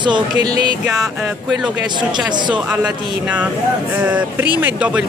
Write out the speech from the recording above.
Che lega quello che è successo a Latina prima e dopo il